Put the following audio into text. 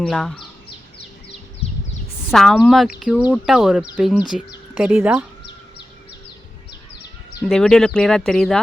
செம்ம க்யூட்டாக ஒரு பிஞ்சு தெரியுதா? இந்த வீடியோவில் கிளியராக தெரியுதா?